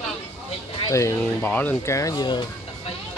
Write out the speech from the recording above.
Tiền bỏ lên cá dơ.